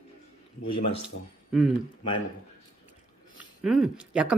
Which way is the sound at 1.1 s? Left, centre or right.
Left.